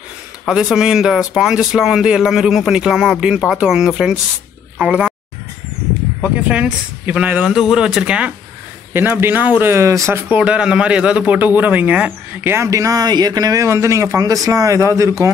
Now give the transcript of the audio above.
அதே சமயம் இந்த ஸ்பாஞ்சஸ்லாம் வந்து எல்லாமே ரிமூவ் பண்ணிக்கலாமா அப்படின்னு பார்த்து வாங்க ஃப்ரெண்ட்ஸ். அவ்வளோதான். ஓகே ஃப்ரெண்ட்ஸ், இப்போ நான் இதை வந்து ஊற வச்சுருக்கேன். என்ன அப்படின்னா ஒரு சர்ஃப் பவுடர் அந்த மாதிரி ஏதாவது போட்டு ஊற வைங்க. ஏன் அப்படின்னா ஏற்கனவே வந்து நீங்கள் ஃபங்கஸ்லாம் ஏதாவது இருக்கும்.